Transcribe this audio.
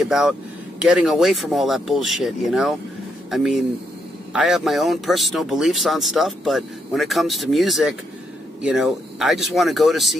About getting away from all that bullshit, you know? I mean, I have my own personal beliefs on stuff, but when it comes to music, you know, I just want to go to see